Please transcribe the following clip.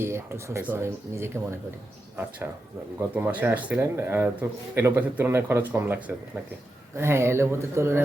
একটু সুস্থ আমি নিজেকে মনে করি। আচ্ছা, গত মাসে আসছিলেন, তো এলোপ্যাথির তুলনায় খরচ কম লাগছে নাকি? হ্যাঁ, এলোপ্যাথির তুলনায়।